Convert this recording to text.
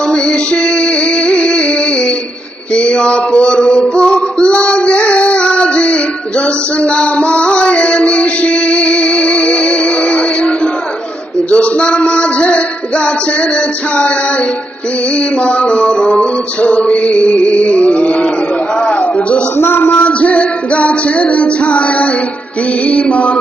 মিশি, কি অপরূপ লাগে আজি জ্যোৎস্নাময় নিশি। জ্যোৎস্নার মাঝে গাছের ছায়ায় কি মনোরম ছবি, জ্যোৎস্না মাঝে গাছের ছায়ায় কি।